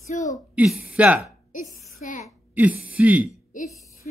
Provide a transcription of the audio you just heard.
ثو. إثا. إثا. إثي. إث.